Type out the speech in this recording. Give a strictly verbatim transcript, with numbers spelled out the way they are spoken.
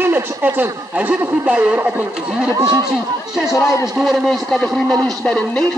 Felix Otten. Hij zit er goed bij hoor, op een vierde positie. Zes rijders door in deze categorie, maar liefst bij de negen.